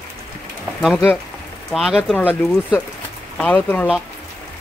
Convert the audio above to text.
നമുക്ക് പാകത്തിനുള്ള ലൂസ്, പാകത്തിനുള്ള.